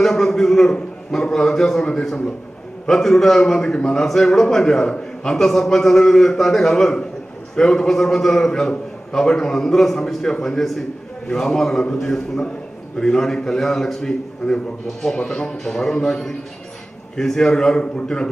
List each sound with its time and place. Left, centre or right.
0.0 s a man's voice: centre